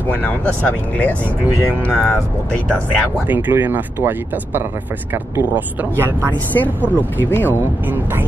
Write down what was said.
Buena onda, sabe inglés. Te incluye unas botellitas de agua. Te incluye unas toallitas para refrescar tu rostro. Y al parecer, por lo que veo, en